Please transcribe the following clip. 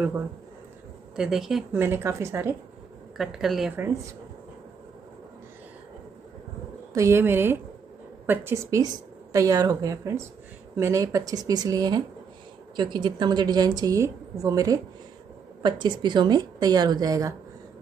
गोल। तो देखिए मैंने काफ़ी सारे कट कर लिए फ्रेंड्स। तो ये मेरे 25 पीस तैयार हो गए हैं फ्रेंड्स। मैंने ये 25 पीस लिए हैं क्योंकि जितना मुझे डिज़ाइन चाहिए वो मेरे 25 पीसों में तैयार हो जाएगा।